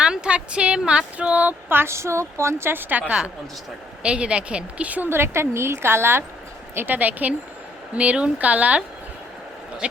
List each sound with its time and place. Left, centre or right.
0.0 s speech: centre
1.7 s a woman's voice: right
4.0 s a woman's voice: centre
5.0 s a woman's voice: right
6.7 s a woman's voice: right
9.8 s a woman's voice: centre